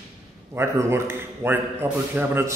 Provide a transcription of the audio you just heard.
Lacquer look white upper cabinets.